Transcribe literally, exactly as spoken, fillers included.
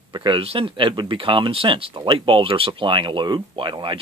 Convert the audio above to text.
Because then it would be common sense. The light bulbs are supplying a load. Why don't I